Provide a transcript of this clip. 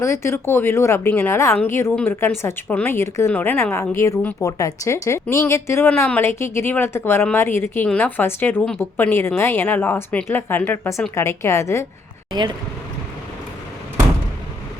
திருக்கோவிலூர் அப்படிங்கிறனால அங்கேயே ரூம் இருக்கான்னு சர்ச் பண்ணோம், இருக்குதுன்னு உடனே நாங்கள் அங்கேயே ரூம் போட்டாச்சு. நீங்கள் திருவண்ணாமலைக்கு கிரிவலத்துக்கு வர மாதிரி இருக்கீங்கன்னா ஃபஸ்ட்டே ரூம் புக் பண்ணிடுங்க. ஏன்னா லாஸ்ட் மினிட்ல 100% கிடைக்காது.